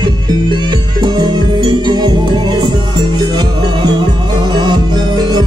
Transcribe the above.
Tumriku sak.